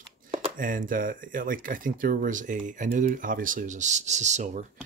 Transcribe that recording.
And like I think there was I know there obviously was a silver.